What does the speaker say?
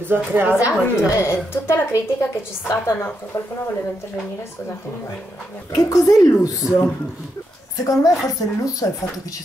Bisogna creare Esatto, tutta la critica che c'è stata, no, qualcuno voleva intervenire, scusatemi. Che cos'è il lusso? Secondo me forse il lusso è il fatto che ci